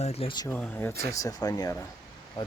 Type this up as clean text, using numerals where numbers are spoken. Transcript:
Для чого. І оце все фанера.